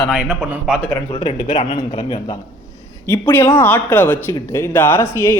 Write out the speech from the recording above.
நான் என்ன பண்ணணும்னு பார்த்துக்கிறேன்னு சொல்லிட்டு 2 பேர் அண்ணனுங்க கிளம்பி வந்தாங்க. இப்படியெல்லாம் ஆட்களை வச்சுக்கிட்டு இந்த அரசியை.